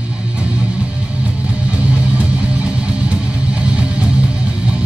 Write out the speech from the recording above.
(no speech)